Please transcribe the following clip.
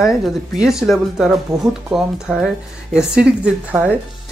ଯଦି pH level ତାର ବହୁତ କମ୍ ଥାଏ, ଏସିଡ଼ିକ୍ ଯଦି ଥାଏ।